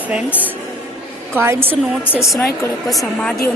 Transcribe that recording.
Friends, coins notes వేస్తున్నారు. ఇక్కడ ఒక సమాధి.